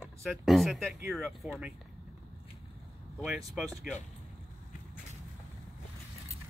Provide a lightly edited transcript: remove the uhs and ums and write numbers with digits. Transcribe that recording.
Set that gear up for me the way it's supposed to go.